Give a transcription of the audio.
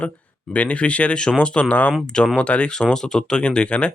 বেনিফিশিয়ারির সমস্ত নাম, জন্ম তারিখ, সমস্ত তথ্য কিন্তু এখানে।